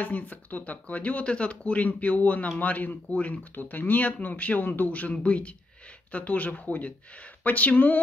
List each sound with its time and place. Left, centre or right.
0.0 s speech: left
3.5 s speech: left